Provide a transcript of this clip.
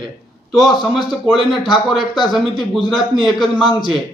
તો સમસ્ત કોળીને ઠાકોર એકતા સમિતિ ગુજરાતની એક જ માંગ છે.